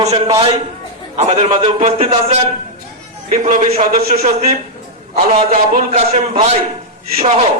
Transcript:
হোসেন ভাই আমাদের মাঝে উপস্থিত আছেন। বিপ্লবী সদস্য সচিব আলহাজ আবুল কাশেম ভাই সহ।